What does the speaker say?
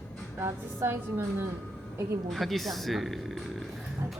라지 사이즈면은 애기 못 입지 않나? 하기스.